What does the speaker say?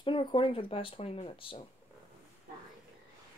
It's been recording for the past 20 minutes, so. Bye.